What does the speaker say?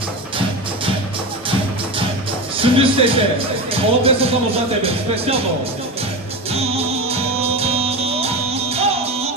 Şimdi ise o pesma samo za tebe, specijalno.